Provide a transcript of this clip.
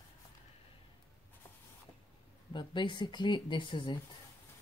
But basically this is it.